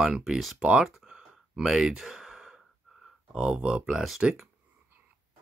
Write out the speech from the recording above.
One piece part made of plastic.